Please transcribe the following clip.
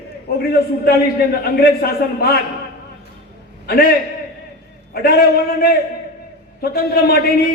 1947ની અંદર અંગ્રેજ શાસન બાદ અને 18 વર્ણને સ્વતંત્ર માટેની.